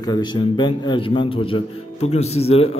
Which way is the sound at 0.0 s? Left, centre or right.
Centre.